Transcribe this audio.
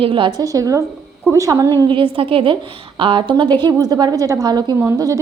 যেগুলো আছে সেগুলোর খুবই সামান্য ইনগ্রিডিয়েন্টস থাকে এদের, আর তোমরা দেখেই বুঝতে পারবে যেটা ভালো কি মন্দ। যদি।